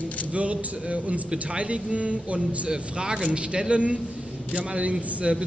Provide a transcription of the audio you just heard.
Wird uns beteiligen und Fragen stellen. Wir haben allerdings bis